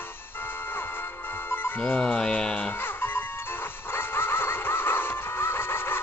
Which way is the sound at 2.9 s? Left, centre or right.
Left.